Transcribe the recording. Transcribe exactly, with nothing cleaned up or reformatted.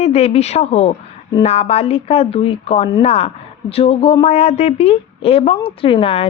দেবীসহ নাবালিকা দুই কন্যা যোগমায়া দেবী এবং ত্রিনয়নী।